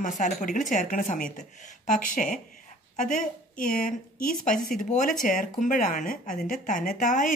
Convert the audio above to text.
മസാലപ്പൊടികൾ ചേർക്കുന്ന സമയത്ത്. പക്ഷേ അത് ഈ സ്പൈസസ് ഇതുപോലെ ചേർക്കുമ്പോഴാണ് അതിന്റെ തനതായ